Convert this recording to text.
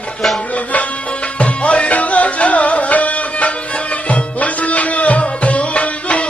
Kahrını ayrılacağım. Hıçkırığa boğuldum.